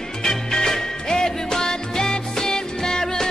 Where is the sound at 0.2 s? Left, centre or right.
Centre.